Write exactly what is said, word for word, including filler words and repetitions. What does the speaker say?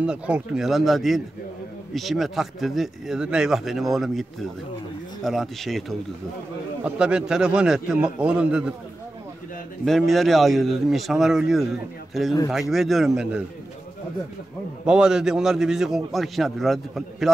Korktum, yalan da değil. İçime tak dedi. Dedim eyvah benim oğlum gitti dedi. Garanti şehit oldu dedi. Hatta ben telefon ettim. Oğlum dedim. Mermiler yağıyor dedim. İnsanlar ölüyor dedim. Televizyonu takip ediyorum ben dedim. Baba dedi onlar da bizi korkutmak için yapıyorlar. Plan.